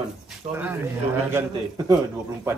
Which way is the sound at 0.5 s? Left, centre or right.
Right.